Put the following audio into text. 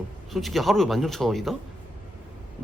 솔직히 하루에 16,000원이다?